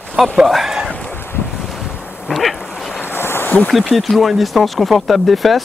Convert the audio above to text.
Hop. Donc les pieds toujours à une distance confortable des fesses.